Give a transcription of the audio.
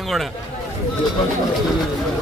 కూడా.